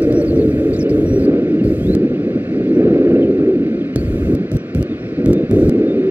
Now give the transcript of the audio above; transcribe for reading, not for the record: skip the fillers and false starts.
(no speech)